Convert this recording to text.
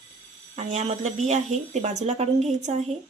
आणि यामधलं बी आहे ते बाजूला काढून घ्यायचं आहे.